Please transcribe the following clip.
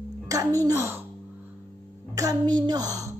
Caminó, caminó.